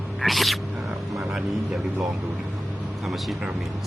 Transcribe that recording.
ถ้ามาร้านนี้อย่าลืมลองดูนะครับทามาชิราเมง